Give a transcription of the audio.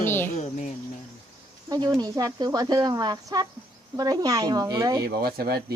นี่ เออแม่นแม่น มาอยู่นี่ชัดคือพอเทืองว่าชัดบ่ได้ใหญ่หมองเลย เอบอกว่าสวัสดี